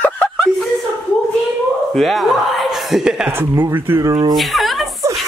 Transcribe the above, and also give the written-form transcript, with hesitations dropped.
Is this a pool table? Yeah. What? Yeah. It's a movie theater room. Yes.